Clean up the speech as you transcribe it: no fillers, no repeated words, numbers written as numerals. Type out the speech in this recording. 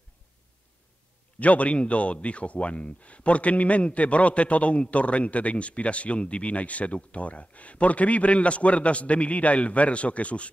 Yo brindo, dijo Juan, porque en mi mente brote todo un torrente de inspiración divina y seductora, porque vibre en las cuerdas de mi lira el verso que sus